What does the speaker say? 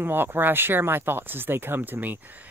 Walk where I share my thoughts as they come to me.